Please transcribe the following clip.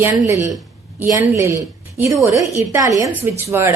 என்லில், என்லில். இது ஒரு இத்தாலியன் ஸ்விட்ச் வேர்டு.